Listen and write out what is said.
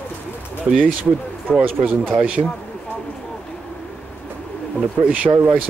For the Eastwood prize presentation and the British Show Race.